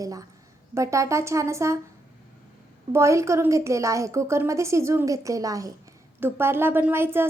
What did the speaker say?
बटाटा छान असा बॉईल करून घेतलेला आहे, कुकरमध्ये शिजवून घेतलेला आहे. दुपारला बनवायचं.